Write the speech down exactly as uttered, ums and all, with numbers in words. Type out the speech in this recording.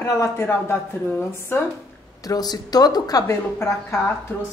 Pra lateral da trança, trouxe todo o cabelo pra cá, trouxe